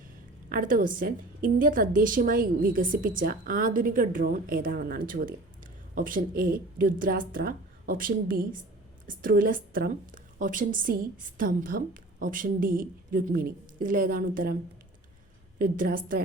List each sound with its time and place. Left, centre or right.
0.5 s a woman's voice: right
15.5 s a woman's voice: right